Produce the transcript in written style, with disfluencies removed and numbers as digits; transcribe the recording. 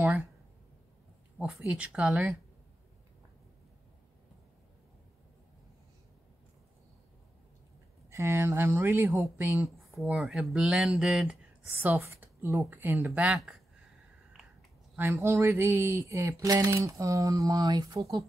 More of each color. And I'm really hoping for a blended soft look in the back. I'm already planning on my focal